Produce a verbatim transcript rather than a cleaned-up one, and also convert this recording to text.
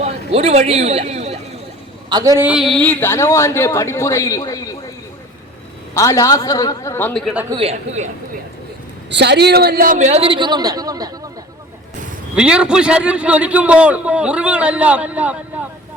ഒരു വഴിയുമില്ല. അങ്ങനെ ഈ ധനവാന്റെ പടിപ്പുരയിൽ ആ ലാസർ വന്ന് കിടക്കുകയാണ്. ശരീരമെല്ലാം വേദനിക്കുന്നുണ്ട്. വിയർപ്പ് ശരീരത്തിൽ ഒലിക്കുമ്പോൾ മുറിവുകളെല്ലാം.